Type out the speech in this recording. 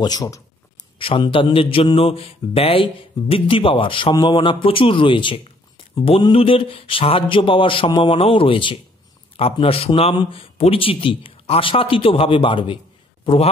বছর। সন্তানদের জন্য ব্যয় বৃদ্ধি পাওয়ার সম্ভাবনা প্রচুর রয়েছে। বন্ধুদের সাহায্য পাওয়ার সম্ভাবনাও রয়েছে। আপনার সুনাম পরিচিতি আশাতীতভাবে বাড়বে। প্রভাব।